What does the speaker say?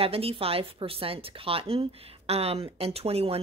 75% cotton and 21.